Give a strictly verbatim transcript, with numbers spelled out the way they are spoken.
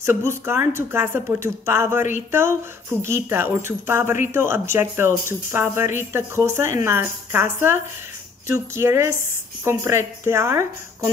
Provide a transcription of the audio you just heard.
So buscar en tu casa por tu favorito juguita o tu favorito objeto, tu favorita cosa en la casa. Tú quieres completar con.